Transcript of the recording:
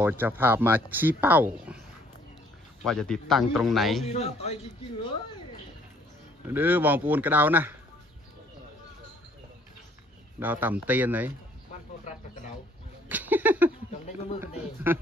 เจ้าภาพมาชี้เป้า ว่าจะติดตั้งตรงไหน ดื้อบองปูนกระเดานะ ดาวต่ำเตียนไหน มันพอปรับกระเดา จำได้มือกันเอง